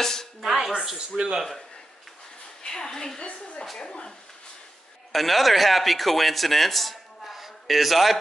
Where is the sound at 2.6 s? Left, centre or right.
Centre.